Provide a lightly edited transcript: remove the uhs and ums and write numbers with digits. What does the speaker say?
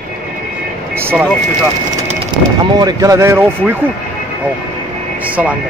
الصلاة على النبي. الحمام رجاله داير اهو فوقيكوا اهو. الصلاة على النبي.